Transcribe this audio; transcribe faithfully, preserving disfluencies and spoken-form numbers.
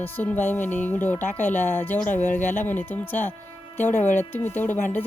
सुनबाई म्हणे, व्हिडिओ टाकायला जेवढा वेळ गेला म्हणे तुमचा, तेवढ्या वेळात तुम्ही तेवढे भांडे.